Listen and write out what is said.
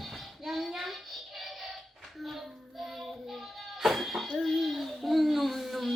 냠냠.